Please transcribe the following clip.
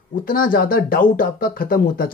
उतना ज़्यादा डाउट आपका खत्म होता।